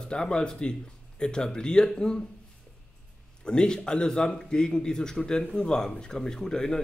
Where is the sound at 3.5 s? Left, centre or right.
Centre.